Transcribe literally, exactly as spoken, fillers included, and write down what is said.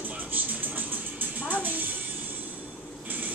Molly.